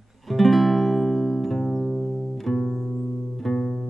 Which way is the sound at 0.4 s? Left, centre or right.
Centre.